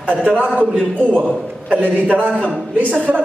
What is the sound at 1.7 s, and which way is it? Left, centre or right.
Speech, right.